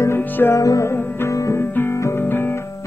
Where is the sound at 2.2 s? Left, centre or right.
Left.